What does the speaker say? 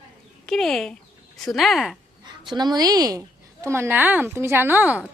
কিরে সোনা, সোনামণি, তোমার নাম তুমি জানো?